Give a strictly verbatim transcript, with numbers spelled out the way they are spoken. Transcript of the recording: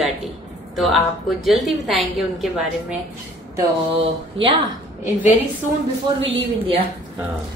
तो आपको जल्दी बताएंगे उनके बारे में। तो yeah, in very soon before we leave India. हाँ।